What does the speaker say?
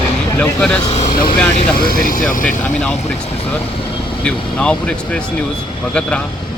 लवकरच 9व्या आणि 10व्या फेरीचे अपडेट आम्ही नवापूर एक्सप्रेसवर देऊ. नवापूर एक्सप्रेस न्यूज बघत राहा.